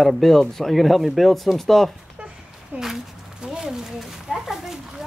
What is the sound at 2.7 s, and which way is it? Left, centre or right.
Speech, right.